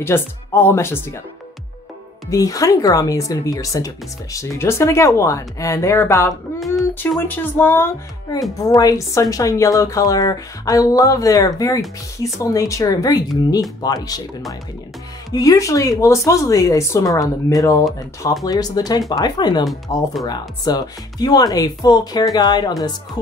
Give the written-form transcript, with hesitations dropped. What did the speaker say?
It just all meshes together. The honey gourami is going to be your centerpiece fish, so you're just going to get one, and they're about 2 inches long, very bright sunshine yellow color. I love their very peaceful nature and very unique body shape, in my opinion. You usually, well, supposedly they swim around the middle and top layers of the tank, but I find them all throughout. So if you want a full care guide on this cool